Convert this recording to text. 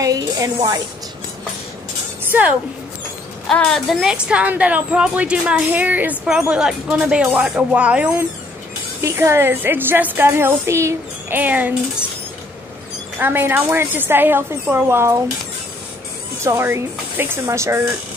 And white. So, the next time that I'll probably do my hair is probably like going to be a while, because it just got healthy, and I mean, I want it to stay healthy for a while. Sorry, fixing my shirt.